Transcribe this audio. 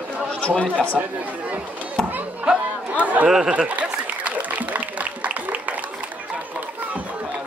J'ai toujours rêvé de faire ça.